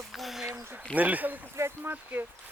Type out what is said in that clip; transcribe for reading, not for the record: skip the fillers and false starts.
Був ми вже Не приїхали купляти матки.